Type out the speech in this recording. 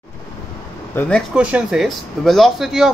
The next question says the velocity of